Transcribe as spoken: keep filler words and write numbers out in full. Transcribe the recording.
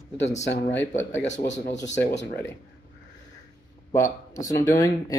It doesn't sound right, but I guess it wasn't. I'll just say it wasn't ready. But that's what I'm doing.